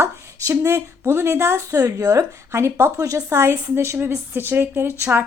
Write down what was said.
Şimdi bunu neden söylüyorum? Hani BAP Hoca sayesinde şimdi biz seçenekleri çarp.